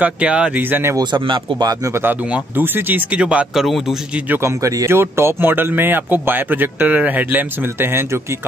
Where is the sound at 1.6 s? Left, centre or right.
Right.